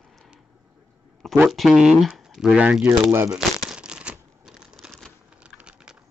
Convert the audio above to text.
14, Gridiron Gear 11.